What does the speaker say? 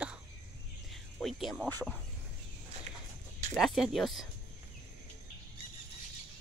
Uy, qué hermoso. Gracias, Dios.